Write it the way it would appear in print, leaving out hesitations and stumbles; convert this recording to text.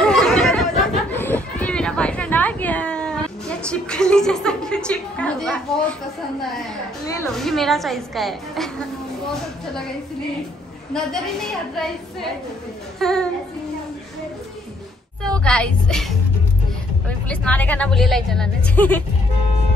ये मेरा बॉयफ्रेंड आ गया। ये छिपकली जैसा क्यों चिपका? मुझे बहुत पसंद आया है। ले लो, ये मेरा साइज का है। बहुत अच्छा लगा, इसलिए नजर ही नहीं हट रहा इससे। सो गाइस, अभी पुलिस मारेगा ना, बोलिए लाइट जलाने चाहिए।